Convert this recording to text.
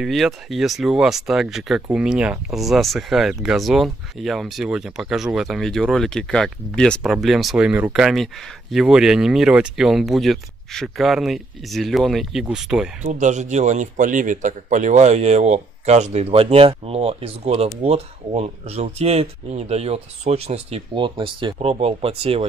Привет! Если у вас так же, как и у меня, засыхает газон, я вам сегодня покажу в этом видеоролике, как без проблем своими руками его реанимировать, и он будет шикарный, зеленый и густой. Тут даже дело не в поливе, так как поливаю я его каждые 2 дня, но из года в год он желтеет и не дает сочности и плотности. Пробовал подсеивать.